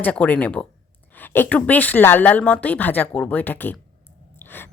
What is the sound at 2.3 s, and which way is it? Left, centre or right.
Speech, left.